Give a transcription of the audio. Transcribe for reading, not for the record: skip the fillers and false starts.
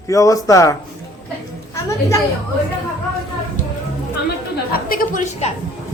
কি অবস্থা? আমার সব থেকে পরিষ্কার।